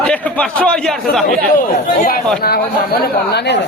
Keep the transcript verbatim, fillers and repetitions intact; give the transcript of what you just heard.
পাঁচশো ইয়ার।